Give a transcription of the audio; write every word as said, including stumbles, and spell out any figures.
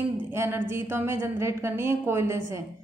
Energy तो हमें generate करनी है कोयले से।